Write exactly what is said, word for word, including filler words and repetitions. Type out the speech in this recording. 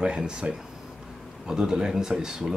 Right hand side. Although the left hand side is swollen.